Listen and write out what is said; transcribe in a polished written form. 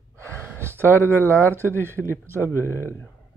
Storia dell'arte di Philippe Daverio.